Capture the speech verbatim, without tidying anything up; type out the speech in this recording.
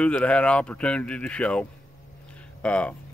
That I had an opportunity to show. Uh,